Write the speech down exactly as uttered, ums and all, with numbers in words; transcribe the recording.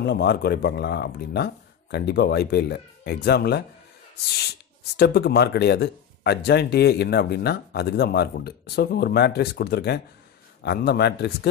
Mark குறைப்பாங்களா அப்படின்னா கண்டிப்பாக வாய்ப்பே இல்லை. எக்ஸாமில் ஸ்டெப்புக்கு மார்க் கிடையாது. அட்ஜாயிண்ட் ஏ என்ன அப்படின்னா அதுக்கு தான் மார்க் உண்டு. ஸோ இப்போ ஒரு மேட்ரிக்ஸ் கொடுத்துருக்கேன். அந்த மேட்ரிக்ஸ்க்கு.